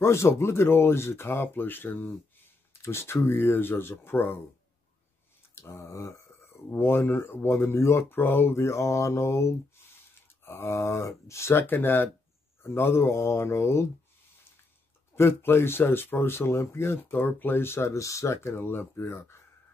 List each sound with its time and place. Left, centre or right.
0.0 s speech: left
5.5 s a sound: left
6.7 s speech: left
11.6 s speech: left
15.1 s speech: left